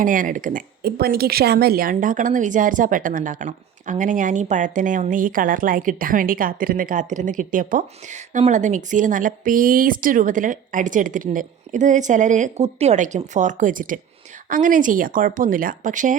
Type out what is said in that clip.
ഞാൻ എടുക്കുന്നത്. ഇപ്പോൾ എനിക്ക് ക്ഷമയില്ല, ഉണ്ടാക്കണമെന്ന് വിചാരിച്ചാൽ പെട്ടെന്ന് ഉണ്ടാക്കണം. അങ്ങനെ ഞാൻ ഈ പഴത്തിനെ ഒന്ന് ഈ കളറിലായി കിട്ടാൻ വേണ്ടി കാത്തിരുന്ന് കാത്തിരുന്ന് കിട്ടിയപ്പോൾ നമ്മളത് മിക്സിയിൽ നല്ല പേസ്റ്റ് രൂപത്തിൽ അടിച്ചെടുത്തിട്ടുണ്ട്. ഇത് ചിലർ കുത്തി ഉടയ്ക്കും ഫോർക്ക് വെച്ചിട്ട്, അങ്ങനെ ചെയ്യാം, കുഴപ്പമൊന്നുമില്ല. പക്ഷേ